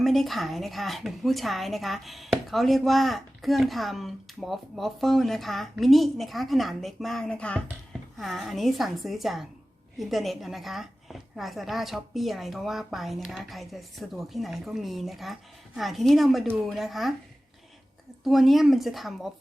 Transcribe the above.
ไม่ได้ขายนะคะ เป็นผู้ใช้นะคะ เขาเรียกว่าเครื่องทำวอฟเฟิลนะคะมินินะคะขนาดเล็กมากนะคะ อันนี้สั่งซื้อจากอินเทอร์เน็ตนะคะ Lazada Shopee อะไรก็ว่าไปนะคะ ใครจะสะดวกที่ไหนก็มีนะคะทีนี้เรามาดูนะคะ ตัวนี้มันจะทำวอฟ